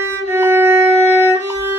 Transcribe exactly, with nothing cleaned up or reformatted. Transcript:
(no speech)